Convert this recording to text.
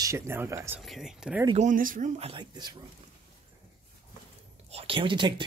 Shit now, guys, okay? Did I already go in this room? I like this room. Oh, I can't wait to take